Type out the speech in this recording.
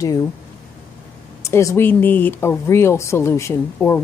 Do is we need a real solution or